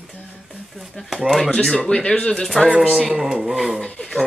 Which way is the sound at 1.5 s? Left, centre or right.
Centre.